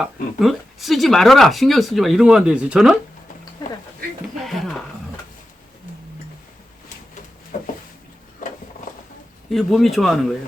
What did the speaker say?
응? 쓰지 말아라. 신경 쓰지 마. 이런 것만 돼 있어요. 저는 해라. 이 몸이 좋아하는 거예요.